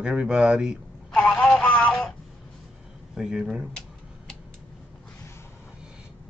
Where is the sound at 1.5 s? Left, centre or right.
Centre.